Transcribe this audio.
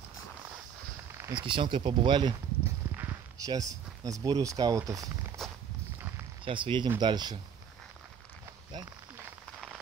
Мы с Кисенкой побывали сейчас на сборе у скаутов. Сейчас уедем дальше. Да?